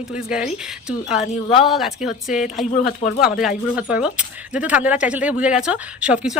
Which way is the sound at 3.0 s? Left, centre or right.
Left.